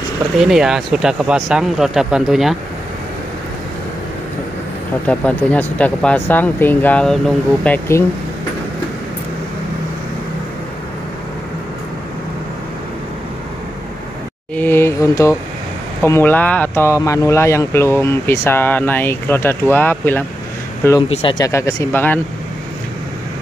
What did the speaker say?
Seperti ini ya, sudah kepasang roda bantunya. Roda bantunya sudah kepasang, tinggal nunggu packing. Ini untuk pemula atau manula yang belum bisa naik roda 2, belum bisa jaga keseimbangan.